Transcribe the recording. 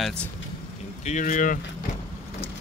Interior.